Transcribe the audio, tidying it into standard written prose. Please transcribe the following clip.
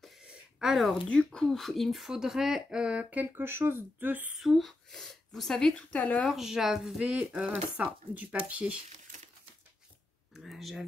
Alors, du coup, il me faudrait quelque chose dessous. Vous savez, tout à l'heure, j'avais ça, du papier.